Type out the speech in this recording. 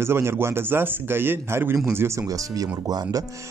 Z'Abanyarwanda zasigaye, ntari buri mpunzi yose ngo yasubiye mu Rwanda.